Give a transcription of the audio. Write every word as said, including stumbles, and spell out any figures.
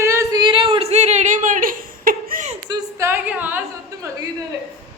ಸೀರೆ ಉಡ್ಸಿ ರೆಡಿ ಮಾಡಿ ಸುಸ್ತಾಗಿ ಹಾಸೊತ್ತು ಮಲಗಿದ್ದಾರೆ.